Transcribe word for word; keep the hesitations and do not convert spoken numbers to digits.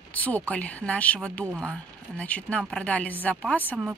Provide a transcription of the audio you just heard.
Цоколь нашего дома. Значит, нам продали с запасом. Мы